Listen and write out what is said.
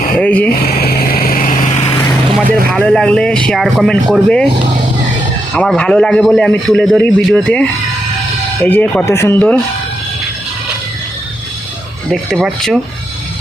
এই যে তোমাদের ভালো লাগলে শেয়ার কমেন্ট করবে, আমার ভালো লাগে বলে আমি তুলে ধরি ভিডিওতে। এই যে কত সুন্দর দেখতে পাচ্ছ।